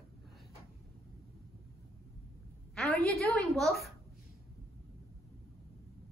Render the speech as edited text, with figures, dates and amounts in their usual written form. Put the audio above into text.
How are you doing, Wolf?